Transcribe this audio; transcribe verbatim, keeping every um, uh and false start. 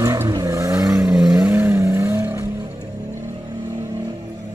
(no speech)